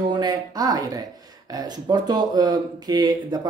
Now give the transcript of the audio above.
AIRE, supporto che da